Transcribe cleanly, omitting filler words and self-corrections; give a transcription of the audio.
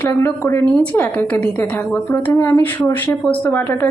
মশলাগুলো করে নিয়েছি, এক একে দিতে থাকবো। প্রথমে আমি সর্ষে পোস্ত বাটাটা।